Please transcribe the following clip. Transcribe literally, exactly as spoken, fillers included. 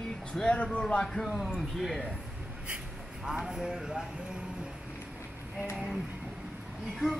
Twelve raccoon here. Another raccoon and.